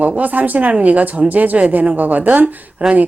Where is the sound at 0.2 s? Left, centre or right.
Right.